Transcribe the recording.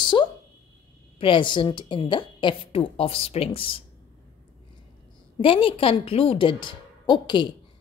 Present in the F2 offsprings. Then he concluded, okay,